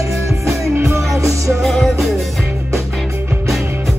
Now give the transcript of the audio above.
Didn't think much of it.